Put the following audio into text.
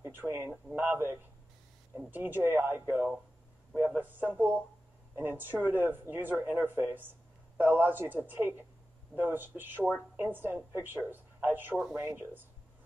Between Mavic and DJI Go, we have a simple and intuitive user interface that allows you to take those short, instant pictures at short ranges.